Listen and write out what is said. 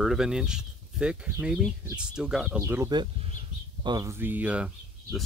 Of an inch thick, maybe. It's still got a little bit of the